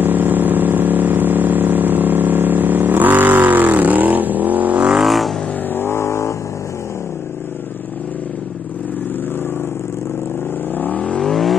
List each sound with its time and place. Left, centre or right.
0.0 s vehicle: right
5.0 s vehicle: centre
5.8 s vehicle: left
11.0 s vehicle: left
11.2 s vehicle: centre